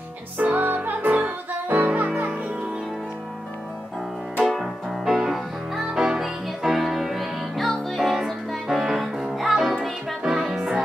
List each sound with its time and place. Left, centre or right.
0.4 s music: right
4.5 s music: centre